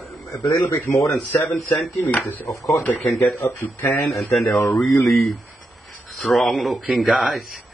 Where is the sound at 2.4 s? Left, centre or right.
Left.